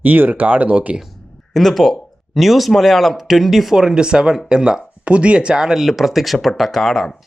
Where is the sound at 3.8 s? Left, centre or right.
Centre.